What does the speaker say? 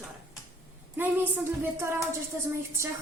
Najmniej stąd lubię Thora, chociaż to jest moich trzech.